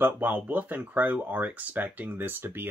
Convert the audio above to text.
But while Wolf and Crow are expecting this to be